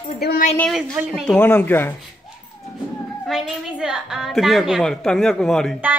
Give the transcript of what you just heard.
My name is बोले नहीं। तुम्हारा नाम क्या है? My name is Tania Kumari. Tania Kumari.